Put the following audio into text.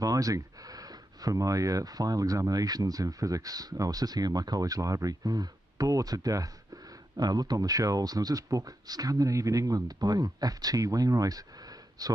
Revising for my final examinations in physics. I was sitting in my college library, bored to death. I looked on the shelves and there was this book, Scandinavian England by F.T. Wainwright. So